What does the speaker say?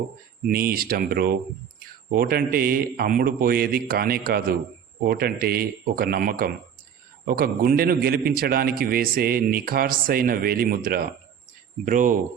నీ ఇష్టం బ్రో. ఓటంటే అమ్ముడు పోయేది కానే కాదు. ఓటంటే ఒక నమ్మకం, ఒక గుండెను గెలిపించడానికి వేసే నిఖార్సైన వేలిముద్ర బ్రో.